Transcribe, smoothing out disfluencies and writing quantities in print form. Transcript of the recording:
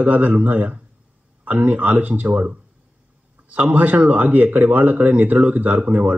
వీరగాథలున్నాయా అని ఆలోచించేవాడు. సంభాషణలు ఆగి ఎక్కడి వాళ్ళక్కడే నిద్రలోకి జారుకునేవాడు.